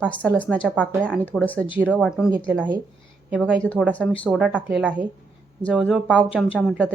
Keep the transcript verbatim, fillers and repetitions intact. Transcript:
पाच सहा लसणाच्या पाकळ्या आणि थोडंसं जिरं वाटून घेतलेलं आहे. हे बघा, इथे थोडासा मी सोडा टाकलेला आहे, जवळजवळ पाव चमचा म्हटलं तरी.